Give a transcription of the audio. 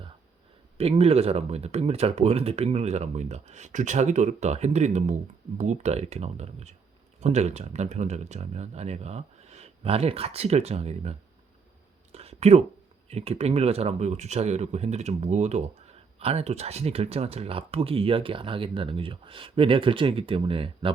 백미러가 잘 안 보인다. 백미러 잘 보이는데 백미러가 잘 안 보인다. 주차하기도 어렵다. 핸들이 너무 무겁다. 이렇게 나온다는 거죠. 혼자 결정하면, 남편 혼자 결정하면 아내가 만일 같이 결정하게 되면 비록 이렇게 백미러가 잘 안 보이고 주차하기 어렵고 핸들이 좀 무거워도 아내도 자신이 결정한 차를 나쁘게 이야기 안 하게 된다는 거죠. 왜? 내가 결정했기 때문에.